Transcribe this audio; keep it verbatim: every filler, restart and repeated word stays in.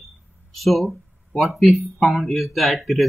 So what we found is that the